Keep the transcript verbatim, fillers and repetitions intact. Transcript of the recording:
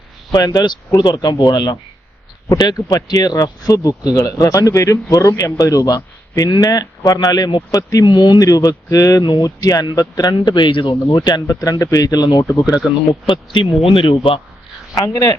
ഇപ്പോൾ എന്തായാലും സ്കൂൾ തുറക്കാൻ പോകണല്ലോ, കുട്ടികൾക്ക് പറ്റിയ റഫ് ബുക്കുകൾ റഫിന് വരും വെറും എൺപത് രൂപ. പിന്നെ പറഞ്ഞാൽ മുപ്പത്തി മൂന്ന് രൂപക്ക് നൂറ്റി അൻപത്തിരണ്ട് പേജ് തോന്നുന്നു, നൂറ്റി അൻപത്തിരണ്ട് പേജുള്ള നോട്ട് ബുക്കിനൊക്കെ മുപ്പത്തി മൂന്ന് രൂപ. അങ്ങനെ.